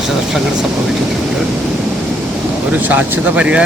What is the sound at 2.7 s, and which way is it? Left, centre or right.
Speech, right.